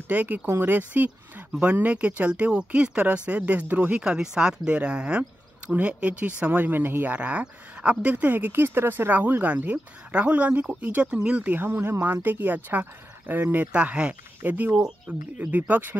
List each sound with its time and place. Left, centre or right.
0.1 s speech: right
4.0 s speech: centre; by 7.2 s right
7.2 s speech: right
11.5 s speech: right
13.7 s speech: centre
14.4 s speech: right